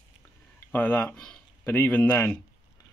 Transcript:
Like that. But even then,